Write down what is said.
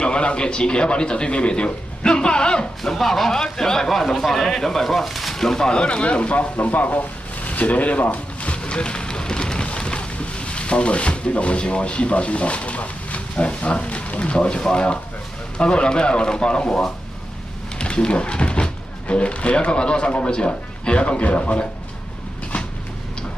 两个人加钱加啊，你绝对买袂著。200了，200块，200块，200了，200块，200了，买两包，200块，一个彼个吧。包过，你两份钱我400收到。哎啊，少100呀。啊，阁有人欲来无？200拢无啊。收起来。虾仔讲啊，多少讲欲食？虾仔讲价啦，看咧。